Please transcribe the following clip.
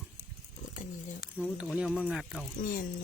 อันนี้แล้ว โอ้ ตัวนี้เอามางัดเอา แม่น